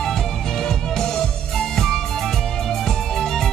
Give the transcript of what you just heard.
(no speech)